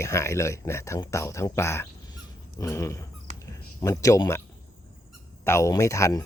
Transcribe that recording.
หายเลยนะทั้งเต่าทั้งปลา มันจมอะ เต่าไม่ทัน